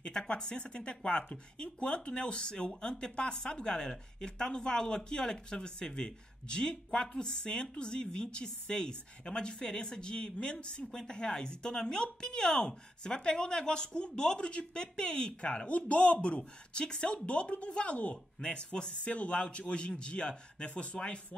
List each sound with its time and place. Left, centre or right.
0.1 s speech: centre; by 16.4 s left
16.7 s speech: centre
17.3 s speech: left
18.1 s speech: left
19.0 s speech: left